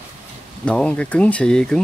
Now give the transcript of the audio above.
Đổ cái cứng xì cứng.